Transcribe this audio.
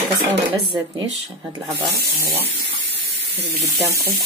الكاسرونه ما زادنيش هاد العبار، ها هو قدامكم.